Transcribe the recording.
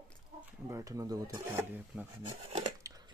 बैठना दो तो खा लिया अपना खाना।